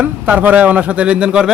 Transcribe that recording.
তারপরে ওনার সাথে লেনদেন করবেন।